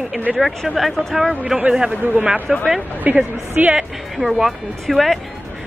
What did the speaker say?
In the direction of the Eiffel Tower. We don't really have a Google Maps open because we see it and we're walking to it.